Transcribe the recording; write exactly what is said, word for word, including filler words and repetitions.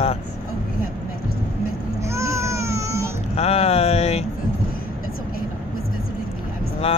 Oh, we have met, met you already. Hi. And so Ava was visiting me. I was